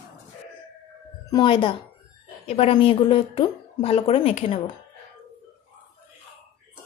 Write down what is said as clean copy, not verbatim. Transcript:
ময়দা। এবার আমি এগুলো একটু ভালো করে মেখে নেব।